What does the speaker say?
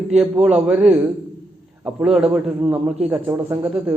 കിട്ടിയപ്പോൾ അവർ അപ്പോഴും ഇടപെട്ടിട്ടുണ്ട്. നമ്മൾക്ക് ഈ കച്ചവട സംഘത്തെ.